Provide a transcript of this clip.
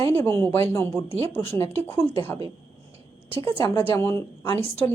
এবং মোবাইল নম্বর দিয়ে প্রশ্ন অ্যাপটি খুলতে হবে। ঠিক আছে, আমরা যেমন আনইনস্টল।